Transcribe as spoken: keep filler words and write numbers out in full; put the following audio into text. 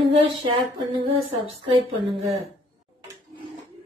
Share பண்ணுங்க, subscribe பண்ணுங்க.